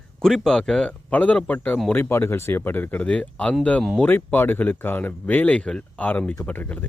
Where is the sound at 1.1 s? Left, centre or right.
Left.